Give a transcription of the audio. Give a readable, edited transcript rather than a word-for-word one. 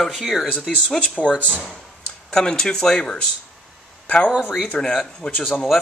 Note here is that these SwitchPorts come in two flavors. Power over Ethernet, which is on the left